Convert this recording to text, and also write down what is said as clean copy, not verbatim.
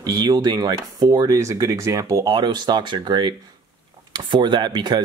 yielding, like Ford is a good example. Auto stocks are great for that because